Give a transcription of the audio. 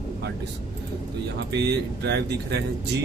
Hard disk. तो यहाँ पे ड्राइव दिख रहा है जी।